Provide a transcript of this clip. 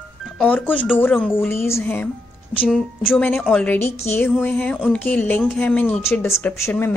और कुछ डोर रंगोलीज हैं जो मैंने ऑलरेडी किए हुए हैं, उनके लिंक है मैं नीचे डिस्क्रिप्शन में।